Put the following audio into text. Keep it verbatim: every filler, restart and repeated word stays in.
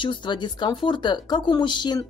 Чувство дискомфорта как у мужчин,